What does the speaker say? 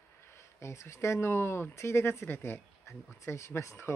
そしてついでがつらでお伝えしますと、